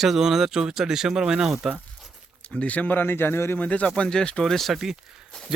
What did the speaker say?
2024चा डिसेंबर महिना होता. डिसेंबर आणि जानेवारीमध्येच आपण जे स्टोरेजसाठी जे